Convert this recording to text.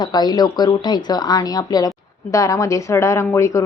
सकाळी लवकर उठायचं आणि आपल्याला दारामध्ये सडा रांगोळी करून.